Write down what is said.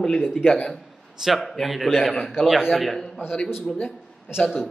Milih D3 kan? Siap. Yang kuliahnya. Kalau yang Pasaribu sebelumnya S1.